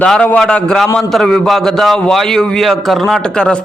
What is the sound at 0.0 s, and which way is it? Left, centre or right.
A man's voice, centre.